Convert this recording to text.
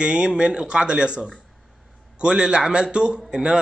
جايين من القاعدة اليسار. كل اللي عملته ان أنا.